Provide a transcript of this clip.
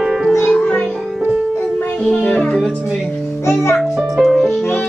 Where's my hand? Here, give it to me. There's my hand.